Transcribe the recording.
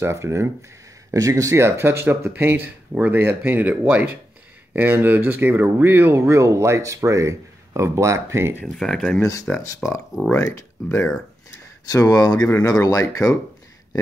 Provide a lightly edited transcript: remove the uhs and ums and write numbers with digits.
Afternoon. As you can see, I've touched up the paint where they had painted it white and just gave it a real, real light spray of black paint. In fact, I missed that spot right there. So I'll give it another light coat.